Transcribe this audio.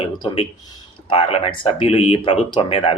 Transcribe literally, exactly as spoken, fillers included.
కలుగుతుంది. పార్లమెంట్ సభ్యులు ఈ ప్రభుత్వం మీద.